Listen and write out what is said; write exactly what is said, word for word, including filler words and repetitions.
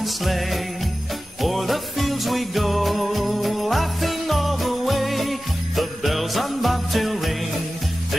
Sleigh. O'er the fields we go, laughing all the way. The bells on bobtail ring.